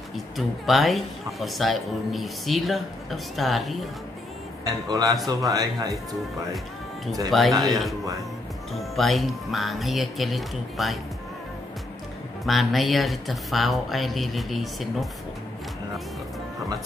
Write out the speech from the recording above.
I Dubai, o sa o New Zealand, Australia. And o la so vaaiga i Dubai. Dubai, Dubai, manaia tele Dubai. Manaia le tafao ae le lelei se nofo.